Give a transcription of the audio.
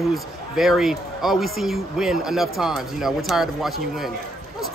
Who's very, oh, we've seen you win enough times. You know, we're tired of watching you win. That's